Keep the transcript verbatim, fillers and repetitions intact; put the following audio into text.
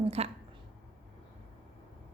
ค่ะ